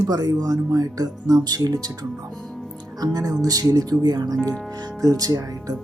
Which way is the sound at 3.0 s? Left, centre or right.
Right.